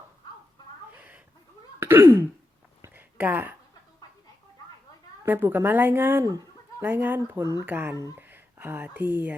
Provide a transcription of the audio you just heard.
กะ แม่ปูก็มารายงานผลการ ที่